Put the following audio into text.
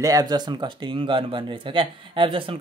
Absorption costing गर्नुपर्ने रहेछ क्या। एब्जर्प्सन।